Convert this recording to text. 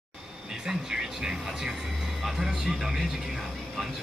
2011年8月、新しいダメージケア誕生。